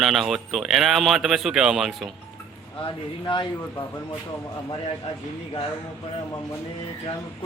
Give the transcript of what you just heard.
ના હોત તો એનામાં તમે શું કહેવા માંગશો? આ ડેરી ના આવી હોત ભાભરમાં તો અમારે આ ઘીની ગાયોમાં પણ મને ત્યાં.